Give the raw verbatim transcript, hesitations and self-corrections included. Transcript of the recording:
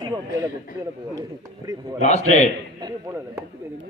Last raid.